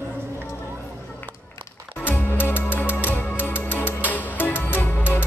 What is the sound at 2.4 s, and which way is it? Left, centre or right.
Music, left.